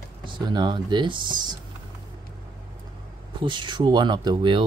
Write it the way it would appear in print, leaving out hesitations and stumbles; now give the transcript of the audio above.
So now this, push through one of the wheel.